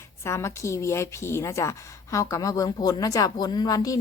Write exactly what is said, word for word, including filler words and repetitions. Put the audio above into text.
สามัคคี วี ไอ พี นะจ๊ะเฮาก็มาเบิ่งผลนะจ๊ะผลวันที่